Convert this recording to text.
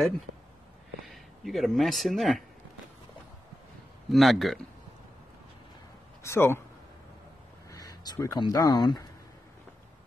You got a mess in there. Not good. So, as we come down,